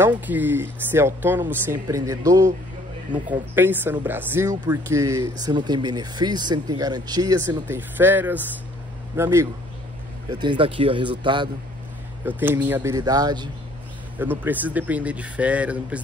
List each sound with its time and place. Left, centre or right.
0.0 s speech: centre